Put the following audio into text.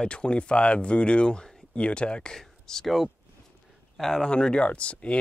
25 Voodoo EOTech scope at 100 yards.